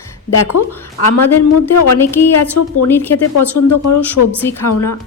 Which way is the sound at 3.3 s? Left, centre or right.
Left.